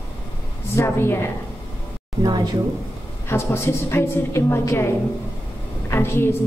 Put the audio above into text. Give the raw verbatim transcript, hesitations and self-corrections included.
Xavier. Nigel has participated in my game and he is.